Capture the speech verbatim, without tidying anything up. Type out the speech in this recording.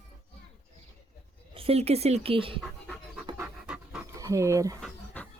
Silky silky hair.